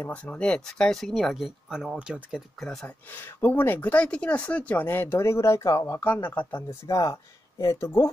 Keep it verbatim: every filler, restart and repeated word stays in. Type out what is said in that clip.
ますので、使いすぎにはあの、お気をつけてください。僕もね、具体的な数値はね、どれぐらいかわかんなかったんですが、えっと、ご